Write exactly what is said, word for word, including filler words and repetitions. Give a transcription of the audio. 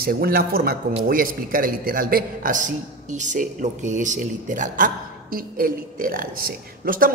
Según la forma como voy a explicar el literal B, así hice lo que es el literal A y el literal C. Lo estamos